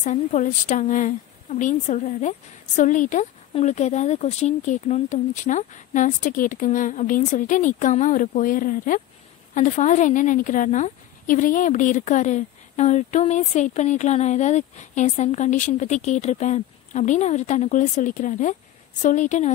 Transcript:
Sun பொழைச்சிட்டாங்க அப்படின்னு சொல்கிறாரு. சொல்லிவிட்டு உங்களுக்கு ஏதாவது கொஸ்டின் கேட்கணுன்னு தோணுச்சுன்னா நர்ஸ்ட்டு கேட்டுக்குங்க அப்படின்னு சொல்லிட்டு நிற்காம அவர் போயிடுறாரு. அந்த ஃபாதர் என்ன நினைக்கிறாருன்னா, இவர் ஏன் இப்படி இருக்காரு, நான் ஒரு 2 மினிட்ஸ் வெயிட் பண்ணியிருக்கலாம், நான் ஏதாவது என் சன் கண்டிஷன் பற்றி கேட்டிருப்பேன் அப்படின்னு அவர் தனக்குள்ளே சொல்லிக்கிறாரு. சொல்லிட்டு.